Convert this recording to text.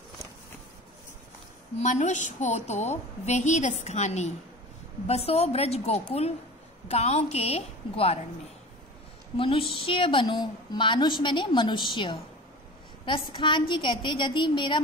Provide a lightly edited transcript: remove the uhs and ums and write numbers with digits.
मनुष्य हो तो वही रसखानी, बसो ब्रज गोकुल गांव के ग्वारण में। मनुष्य बनो, मानुष मैंने मनुष्य। रसखान जी कहते यदि मेरा